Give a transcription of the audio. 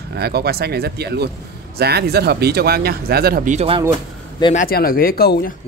Đấy, có quai sách này rất tiện luôn. Giá thì rất hợp lý cho các bác nhá, giá rất hợp lý cho các bác luôn. Lên mã cho em là ghế câu nhá.